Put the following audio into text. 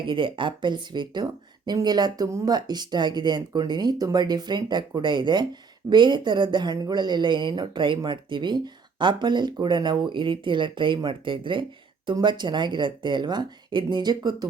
ಆಗಿದೆ apple sweet. ನಿಮಗೆಲ್ಲ ತುಂಬ ಇಷ್ಟ ಆಗಿದೆ ಅಂದ್ಕೊಂಡಿನಿ. ತುಂಬ ಡಿಫ್ರೆಂಟಾಗಿ ಕೂಡ ಇದೆ. ಬೇರೆ ಥರದ ಹಣ್ಣುಗಳಲ್ಲೆಲ್ಲ ಏನೇನೋ ಟ್ರೈ ಮಾಡ್ತೀವಿ, ಆ್ಯಪಲಲ್ಲಿ ಕೂಡ ನಾವು ಈ ರೀತಿ ಎಲ್ಲ ಟ್ರೈ ಮಾಡ್ತಾಯಿದ್ರೆ ತುಂಬ ಚೆನ್ನಾಗಿರುತ್ತೆ ಅಲ್ವಾ? ಇದು ನಿಜಕ್ಕೂ.